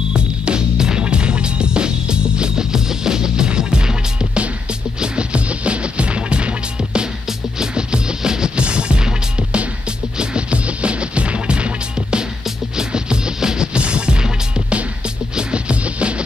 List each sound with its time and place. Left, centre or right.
0.1 s music: right